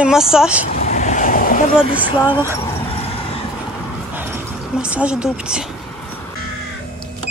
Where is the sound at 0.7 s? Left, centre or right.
Left.